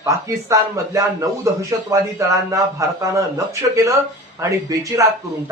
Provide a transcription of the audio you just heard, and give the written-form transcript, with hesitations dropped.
पाकिस्तानमधल्या 9 दहशतवादी तळांना भारतानं लक्ष्य केलं आणि बेचिराग करून.